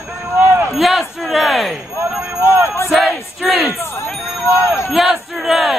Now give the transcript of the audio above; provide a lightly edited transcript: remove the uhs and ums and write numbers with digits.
Yesterday! Safe streets! Yesterday!